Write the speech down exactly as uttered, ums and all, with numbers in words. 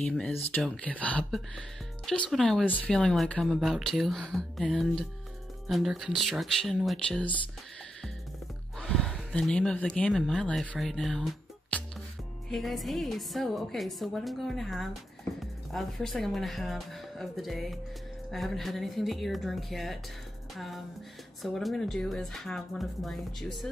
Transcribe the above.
Is don't give up. Just when I was feeling like I'm about to, and under construction, which is the name of the game in my life right now. Hey guys, hey, so, okay, so what I'm going to have, uh, the first thing I'm gonna have of the day, I haven't had anything to eat or drink yet, um, so what I'm gonna do is have one of my juices.